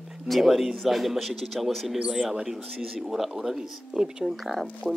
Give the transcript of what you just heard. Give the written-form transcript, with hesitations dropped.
Niba ari za Nyamasheke cyangwa se niba yaba ari Rusizi, urabizi? Ibyo ntabwo.